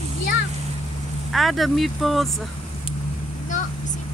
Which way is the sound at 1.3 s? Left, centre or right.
Centre.